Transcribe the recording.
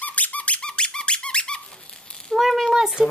Mommy wants to